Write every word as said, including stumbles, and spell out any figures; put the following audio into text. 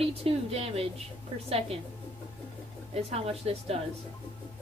Thirty-two damage per second is how much this does.